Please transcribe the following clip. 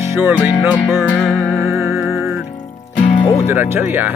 Surely numbered. Oh, did I tell you I